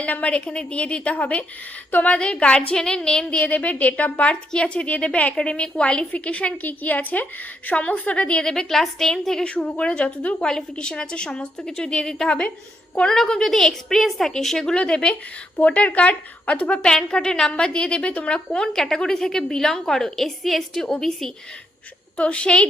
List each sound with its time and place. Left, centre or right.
0.0 s a woman's voice: left
2.1 s a woman's voice: left
3.5 s a woman's voice: left
8.4 s a woman's voice: centre
9.4 s a woman's voice: left; by 14.6 s centre
14.6 s a woman's voice: centre
15.5 s a woman's voice: left; by 21.2 s centre
22.2 s a woman's voice: left